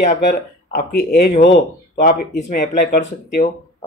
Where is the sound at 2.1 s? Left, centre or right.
Left.